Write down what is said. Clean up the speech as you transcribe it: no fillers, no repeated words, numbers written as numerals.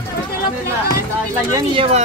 La Jenny lleva.